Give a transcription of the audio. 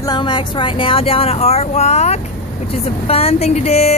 Lomax right now down at ArtWalk, which is a fun thing to do.